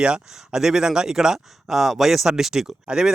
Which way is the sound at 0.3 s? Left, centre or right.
Centre.